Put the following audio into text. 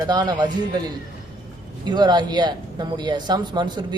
பிரதான வஜீர்களில் இருவராகிய நம்முடைய ஷம்ஸ் மன்சூர்.